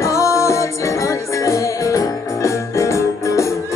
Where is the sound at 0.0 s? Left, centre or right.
Left.